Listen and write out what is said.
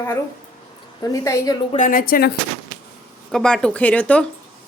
સારું તો નીતા એ જો લુગડાના જ છે ને કબાટ ઉખેર્યો તો.